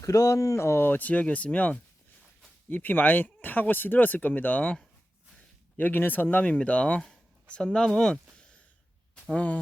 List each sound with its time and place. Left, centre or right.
0.0 s speech: left
2.6 s speech: left; by 8.2 s centre
8.4 s a sound: left
9.3 s speech: left